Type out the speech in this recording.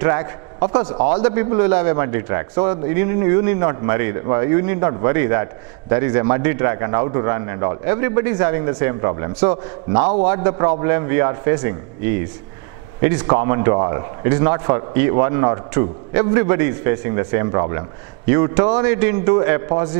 track. Of course, all the people will have a muddy track. So you need not worry that there is a muddy track and how to run and all. Everybody is having the same problem. So now what the problem we are facing is, it is common to all. It is not for one or two. Everybody is facing the same problem. You turn it into a positive.